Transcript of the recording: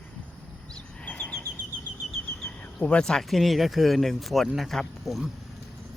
อุปสรรคที่นี่ก็คือหนึ่งฝนนะครับผม